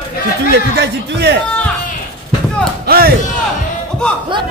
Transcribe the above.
집중해, 끝까지 집중해. 어이.